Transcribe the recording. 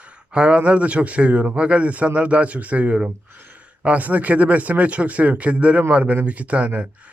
Hayvanları da çok seviyorum. Fakat insanları daha çok seviyorum. Aslında kedi beslemeyi çok seviyorum. Kedilerim var benim iki tane.